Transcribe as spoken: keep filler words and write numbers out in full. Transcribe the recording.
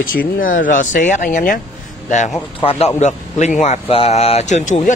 chín R C S anh em nhé, để hoạt động được linh hoạt và trơn tru nhất.